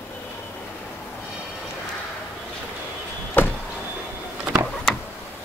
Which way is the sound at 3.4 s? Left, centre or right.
Left.